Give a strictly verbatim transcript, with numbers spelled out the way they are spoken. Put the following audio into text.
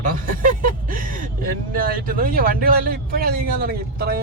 എന്നായിട്ട് നോക്കിയ വണ്ടികളെല്ലാം ഇപ്പോഴാണ് നീങ്ങാൻ തുടങ്ങി. ഇത്രയും.